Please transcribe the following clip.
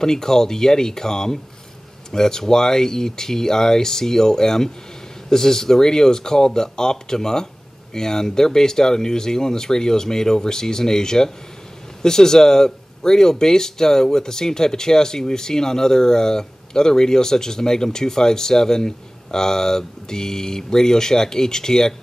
Company called Yeticom. That's Yeticom. The radio is called the Optima, and they're based out of New Zealand. This radio is made overseas in Asia. This is a radio based with the same type of chassis we've seen on other radios, such as the Magnum 257, the Radio Shack HTX.